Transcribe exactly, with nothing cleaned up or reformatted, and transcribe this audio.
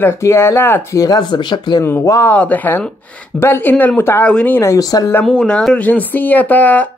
الاغتيالات في غزة بشكل واضح، بل إن المتعاونين يسلمون الجنسية.